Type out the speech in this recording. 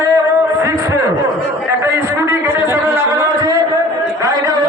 64। একটা স্কুটি গেটের সামনে লাগানো আছে গাড়িটা।